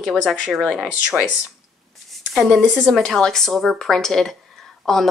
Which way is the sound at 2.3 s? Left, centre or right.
Centre.